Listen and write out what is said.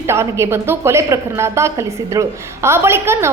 ಠಾಣೆಗೆ ಬಂದು ಕೊಲೆ ಪ್ರಕರಣ ದಾಖಲಿಸಿದ್ರು. ಆ ಬಳಿಕ.